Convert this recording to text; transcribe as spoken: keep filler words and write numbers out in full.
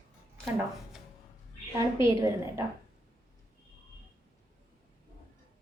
കണ്ടോ, ഇതാണ് പേര് വരുന്നത് കേട്ടോ.